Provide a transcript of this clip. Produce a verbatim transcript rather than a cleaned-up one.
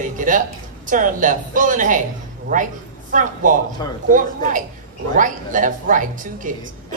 Take it up, turn left, full and a half, right, front wall, quarter right, right, left, right, two kicks.